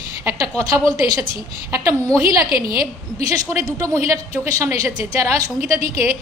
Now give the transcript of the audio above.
একটা কথা বলতে এসেছি একটা মহিলাকে নিয়ে, বিশেষ করে দুটো মহিলার চোখের সামনে এসেছে যারা সঙ্গীতাদিকে।